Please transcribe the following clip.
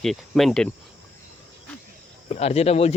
কি মেনটেন। আর যেটা বলছি।